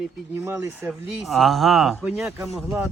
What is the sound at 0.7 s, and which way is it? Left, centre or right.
Speech, centre.